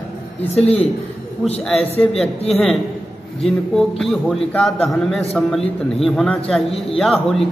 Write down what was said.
इसलिए कुछ ऐसे व्यक्ति हैं जिनको कि होलिका दहन में सम्मिलित नहीं होना चाहिए या होलिका।